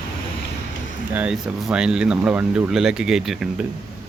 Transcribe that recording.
Guys, അപ്പോൾ finally നമ്മുടെ വണ്ടി ഉള്ളിലേക്ക് കയറ്റിയിട്ടുണ്ട്.